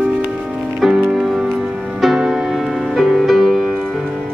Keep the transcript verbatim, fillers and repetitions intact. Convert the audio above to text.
(no speech)